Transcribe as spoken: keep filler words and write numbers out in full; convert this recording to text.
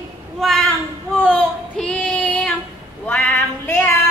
王不听，王了。